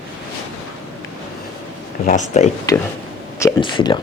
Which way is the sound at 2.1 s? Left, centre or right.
Centre.